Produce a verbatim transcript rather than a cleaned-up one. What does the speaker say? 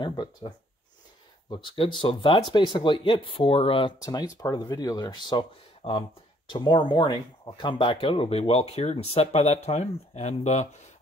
But uh, looks good. So that's basically it for uh, tonight's part of the video there. So um, tomorrow morning, I'll come back out. It'll be well cured and set by that time. And uh,